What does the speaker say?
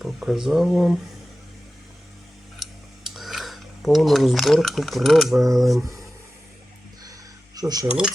Показав вам. Повну розборку провели. Що ще? Ну,